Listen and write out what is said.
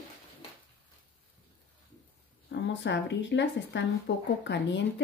Vamos a abrirlas, están un poco calientes.